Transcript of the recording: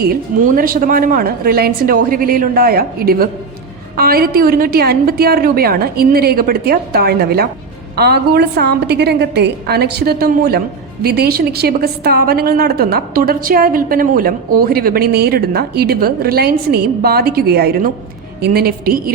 3.5% റിലയൻസിന്റെ ഓഹരി വിലയിലുണ്ടായ ഇടിവ്. 1156 രൂപയാണ് ഇന്ന് രേഖപ്പെടുത്തിയ താഴ്ന്ന വില. ആഗോള സാമ്പത്തിക രംഗത്തെ അനിശ്ചിതത്വം മൂലം വിദേശ നിക്ഷേപക സ്ഥാപനങ്ങൾ നടത്തുന്ന തുടർച്ചയായ വിൽപ്പന മൂലം ഓഹരി വിപണി നേരിടുന്ന ഇടിവ് റിലയൻസിനെയും ബാധിക്കുകയായിരുന്നു. ഇന്ന് നിഫ്റ്റി.